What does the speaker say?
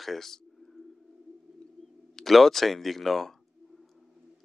Claude se indignó.